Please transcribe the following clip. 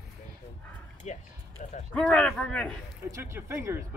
Yes, that's actually Go right it for me! They took your fingers, but.